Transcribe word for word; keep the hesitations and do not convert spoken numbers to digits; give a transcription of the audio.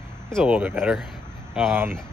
It's a little bit better. Um,